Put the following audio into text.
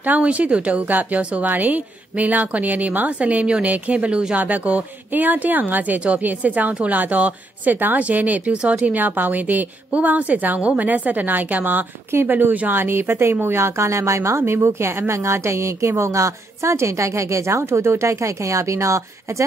တာဝန်ရှိသူတအုပ်ကပြောဆိုပါတယ်။မေလ9ရက်နေ့မှာစလင်းမြို့နယ်ခင်ဘလူရွာဘက်ကိုအင်အား150ကျော်ဖြင့်စစ်ကြောင်းထိုးလာသောစစ်သားရဲနှင့်ပြူစောထီးများပါဝင်သည့်ပူးပေါင်းစစ်ကြောင်းကိုမနက်11:00နာရီခန့်မှာခင်ဘလူရွာအနီးပသိမ်မုံရွာကားလမ်းပိုင်းမှာမင်းဘူးခရိုင်အမှတ်5တပ်ရင်းကင်းဘုံကစတင်တိုက်ခိုက်ခဲ့ကြောင်းထို့သောတိုက်ခိုက်ခံရပြီးနောက်အကြ